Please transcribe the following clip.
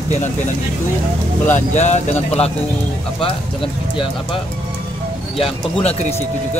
Tenan-tenan itu belanja dengan pelaku dengan yang pengguna QRIS itu juga.